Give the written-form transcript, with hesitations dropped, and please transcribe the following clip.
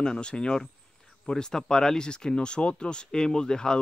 Perdónanos, Señor, por esta parálisis que nosotros hemos dejado.